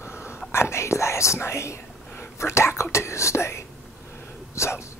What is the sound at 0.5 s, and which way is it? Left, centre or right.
Speech, left.